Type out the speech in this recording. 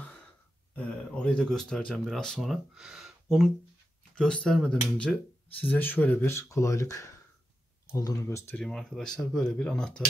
Orayı da göstereceğim biraz sonra. Onu göstermeden önce size şöyle bir kolaylık olduğunu göstereyim arkadaşlar. Böyle bir anahtar.